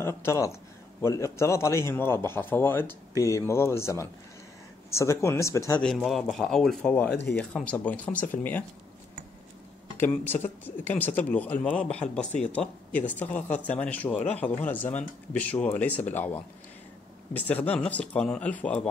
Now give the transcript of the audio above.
اقتراض، والاقتراض عليه مرابحة فوائد بمرور الزمن. ستكون نسبة هذه المرابحة أو الفوائد هي 5.5%. كم ستبلغ المرابحة البسيطة إذا استغرقت 8 شهور؟ لاحظوا هنا الزمن بالشهور ليس بالأعوام. باستخدام نفس القانون 1004.